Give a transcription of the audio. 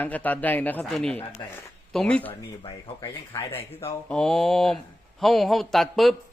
ก็ตัดได้นะครับตัวนี้ ตัดได้ ตรงมี ตอนนี้ใบเขาก็ยังขายได้คือเก่า อ๋อเฮาตัดปุ๊บ